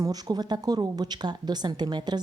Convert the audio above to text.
Зморшкувата коробочка до сантиметра.